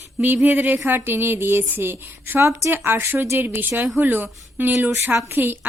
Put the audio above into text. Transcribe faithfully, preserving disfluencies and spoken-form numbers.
বিভেদ রেখা টেনে দিয়েছে। সবচেয়ে আশ্চর্যের বিষয় হলো, নীলুর সাক্ষ্যেই।